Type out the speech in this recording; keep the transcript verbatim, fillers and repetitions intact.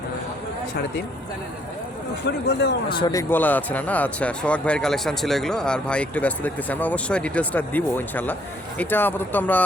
সাড়ে তিন। সঠিক বলতে পারবো না। সঠিক বলা যাচ্ছে না, না আচ্ছা, সোহাগ ভাইয়ের কালেকশন ছিল এগুলো। আর ভাই একটু ব্যস্ত দেখতেছি, আমরা অবশ্যই ডিটেলসটা দিব ইনশাল্লাহ। এটা আপাতত আমরা।